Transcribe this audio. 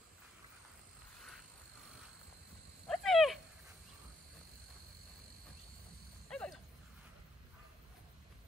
옳지. 아이고, 아이고.